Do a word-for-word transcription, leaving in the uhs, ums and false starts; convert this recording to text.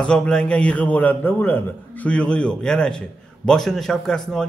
Azoblangan yig'i bo'ladida bularni. Shu yig'i yo'q. Yanachi, boshini shapkasini.